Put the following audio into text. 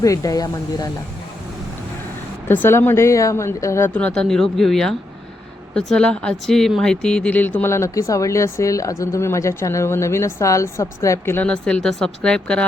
भेट द्या या मंदिराला. तर चला म्हणजे या मंदिरातून आता निरोप घेऊया. तर चला, आजची माहिती दिलेली तुम्हाला नक्कीच आवडली असेल. अजून तुम्ही माझ्या चॅनलवर नवीन असाल, सबस्क्राईब केलं नसेल तर सबस्क्राईब करा.